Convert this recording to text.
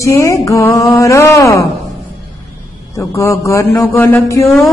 છે ઘર. તો ગ, ઘરનો ગ લખ્યો.